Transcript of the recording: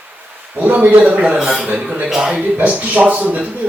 ಪೂರ ಮೀಡಿಯಾದಗಳು ನಾಟಕ ನಿಕಲ್ like I best shots ಅಂತ.